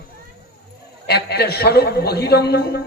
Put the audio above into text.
একটা স্বরূপ বহিরঙ্গ।